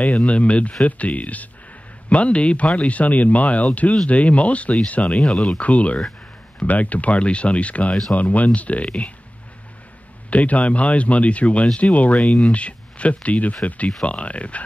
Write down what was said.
In the mid-50s. Monday, partly sunny and mild. Tuesday, mostly sunny, a little cooler. Back to partly sunny skies on Wednesday. Daytime highs Monday through Wednesday will range 50 to 55.